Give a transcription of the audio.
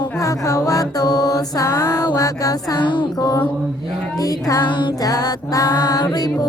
Bhagavato sāvakasaṅgho, yadidaṃ cattāri